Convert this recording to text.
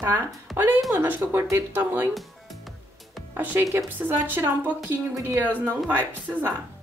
tá? Olha aí, mano, acho que eu cortei do tamanho. Achei que ia precisar tirar um pouquinho, gurias, não vai precisar.